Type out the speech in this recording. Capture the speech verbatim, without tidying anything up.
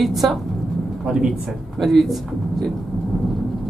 Pizza. Vadivice. Vadivice, sì.